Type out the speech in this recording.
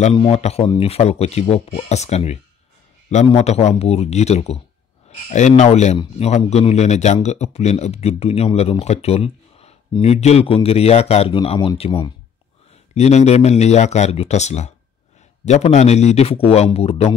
Lan moo taxoon ñu fal ko ci boppu askan wi? Lan moo tax waa Mbuur jiital ko? Ay nawleem ñoo xam gënu leen a jàng, ëpp leen ab juddu, ñoom la doon xëccool, ñu jël ko ngir yaakaar ju nu amoon ci moom. Lii nag day mel ni yaakaar ju tas la. Jàpp naa ne lii defu ko waa Mbuur dong.